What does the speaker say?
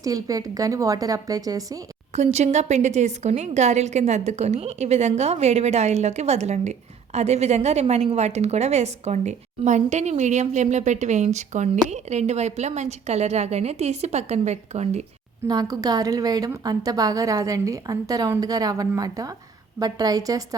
Steel plate కానీ water apply చేసి కొంచెంగా పిండి తీసుకొని గారెల కింద అద్దుకొని ఈ విధంగా వేడివేడి ఆయిల్లోకి వదలండి. అదేవిధంగా రిమైనింగ్ వాటిని కూడా వేసుకోండి. మంటని మీడియం ఫ్లేమ్లో పెట్టి వేయించుకోండి. రెండు వైపులా మంచి కలర్ రాగానే తీసి పక్కన పెట్టుకోండి. నాకు గారెలు వేయడం అంత బాగా రాదండి, అంత రౌండ్గా రావన్నమాట. బట్ ట్రై చేస్తాను.